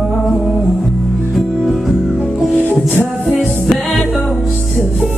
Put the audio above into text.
The toughest battles to